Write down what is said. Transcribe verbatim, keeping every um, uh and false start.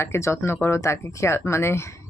তাকে যত্ন করো, তাকে খেয়াল মানে।